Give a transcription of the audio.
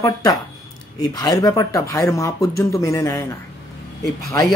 এই ভাইয়ের ব্যাপারটা ভাইয়ের মা পর্যন্ত মেনে নেয় না। এই ভাই।